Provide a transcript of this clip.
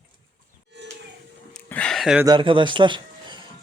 Evet arkadaşlar.